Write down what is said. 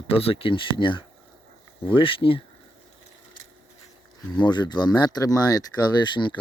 То закінчення вишні. Може, 2 метри має така вишенька.